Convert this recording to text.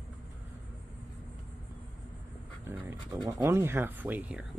Alright, but we're only halfway here.